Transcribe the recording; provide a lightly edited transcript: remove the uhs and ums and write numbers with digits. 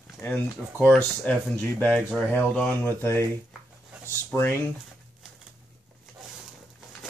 And of course, F&G bags are held on with a spring.